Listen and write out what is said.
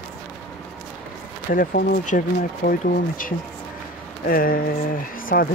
Telefonu cebime koyduğum için sadece.